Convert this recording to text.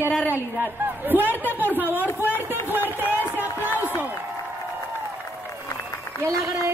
Realidad. Fuerte, por favor, fuerte, fuerte ese aplauso. Y el